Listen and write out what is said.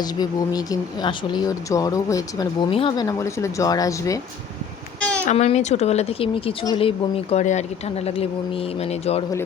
আসবে বমি, কিন্তু আসলেই ওর জ্বরও হয়েছে, মানে বমি হবে না বলেছিল, জ্বর আসবে। আমার মেয়ে ছোটোবেলা থেকে এমনি কিছু হলেই বমি করে আর কি, ঠান্ডা লাগলে বমি, মানে জ্বর হলে।